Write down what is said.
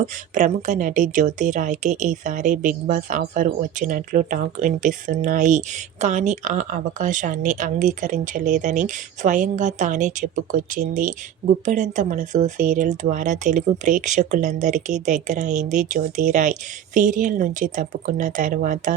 ప్రముఖ నటి జ్యోతిరాయ్కి ఈసారి big boss offer వచ్చినట్లు టాక్ వినిపిస్తున్నాయి. కానీ ఆ అవకాశాన్ని అంగీకరించలేదని స్వయంగా తానే చెప్పుకొచ్చింది. గుప్పెడంత మనసు సీరియల్ ద్వారా తెలుగు ప్రేక్షకులందరికీ దగ్గర అయింది జ్యోతిరాయ్. సీరియల్ నుంచి తప్పుకున్న తర్వాత.